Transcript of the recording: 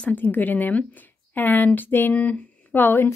Something good in them. And then, well, in